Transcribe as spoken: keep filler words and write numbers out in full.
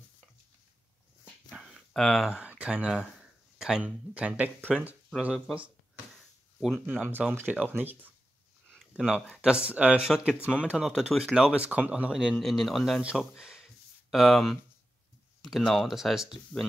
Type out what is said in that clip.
Äh, keine, kein, kein Backprint oder so etwas. Unten am Saum steht auch nichts. Genau, das äh, Shirt gibt es momentan auf der Tour. Ich glaube, es kommt auch noch in den, in den Online-Shop. Ähm, genau, das heißt, wenn